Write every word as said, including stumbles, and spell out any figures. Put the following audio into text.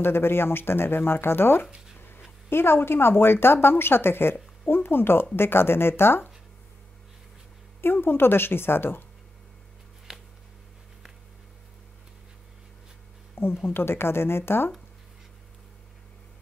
Deberíamos tener el marcador. Y la última vuelta vamos a tejer un punto de cadeneta y un punto deslizado. Un punto de cadeneta.